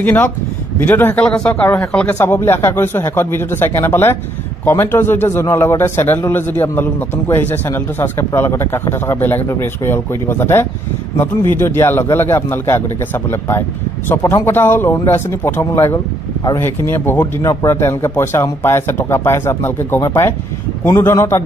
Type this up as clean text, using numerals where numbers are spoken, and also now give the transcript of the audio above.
কি নহওক, ভিডিঅ'টো শেষলৈকে চাওক আৰু শেষলৈকে চাব বুলি আশা কৰিছোঁ। শেষত ভিডিঅ'টো চাই কেনে পালে কমেণ্টৰ জৰিয়তে জনোৱাৰ লগতে চেনেলটোলৈ যদি আপোনালোক নতুনকৈ আহিছে, চেনেলটো ছাবস্ক্ৰাইব কৰাৰ লগতে কাষতে থকা বেল আইকনটো প্ৰেছ কৰি অল কৰি দিব, যাতে নতুন ভিডিঅ' দিয়াৰ লগে লগে আপোনালোকে আগতীয়াকৈ চাবলৈ পায়। চ' প্ৰথম কথা হ'ল, অৰুণোদয় আঁচনি প্ৰথম ওলাই গ'ল আৰু সেইখিনিয়ে বহুত দিনৰ পৰা তেওঁলোকে পইচাসমূহ পাই আছে, টকা পাই আছে, আপোনালোকে গমেই পায়। কোনো ধৰণৰ তাত।